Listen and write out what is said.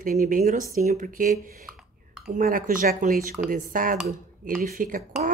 Creme bem grossinho, porque o maracujá com leite condensado, ele fica